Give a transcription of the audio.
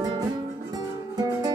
(no speech)